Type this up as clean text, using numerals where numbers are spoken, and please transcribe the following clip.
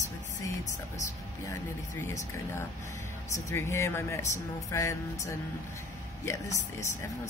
With Seeds. That was, yeah, nearly 3 years ago now. So through him I met some more friends, and yeah, everyone's.